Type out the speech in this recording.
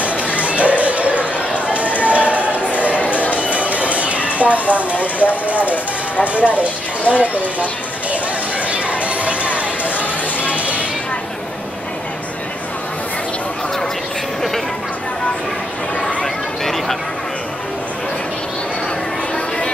スタンガンを押し当てられ、殴られ、蹴られています。 Very happy.